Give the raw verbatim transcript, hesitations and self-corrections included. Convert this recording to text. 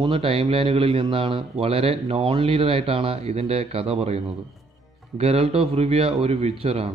മൂന്ന് ടൈം ലൈനുകളിൽ നിന്നാണ് വളരെ നോൺ ലീനിയർ ആയിട്ടാണ് ഇതിന്റെ കഥ പറയുന്നത്. ഗെറൾട്ട് ഓഫ് റിവിയ ഒരു വിച്ചറാണ്.